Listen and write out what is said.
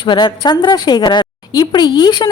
சந்திரசேகரர். இப்படி ஈசன்.